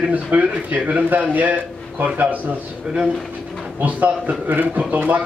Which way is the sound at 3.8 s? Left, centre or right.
Right.